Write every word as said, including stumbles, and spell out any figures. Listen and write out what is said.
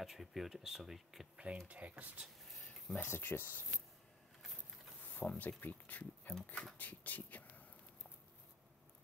Attribute so we get plain text messages from Zigbee to M Q T T.